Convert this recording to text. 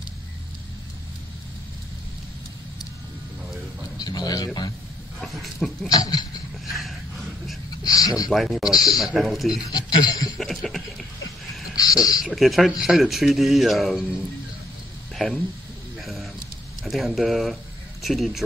See my laser pointer? Yep. Blind me while I shoot my penalty. So, okay, try the 3D pen. I think under 3D.